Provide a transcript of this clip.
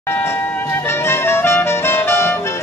(no speech)